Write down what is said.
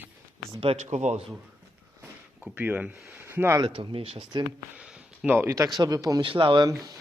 Z beczkowozu kupiłem. No ale to mniejsza z tym. No i tak sobie pomyślałem.